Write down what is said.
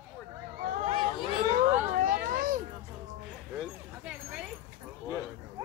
Ready? Okay, ready? Yeah.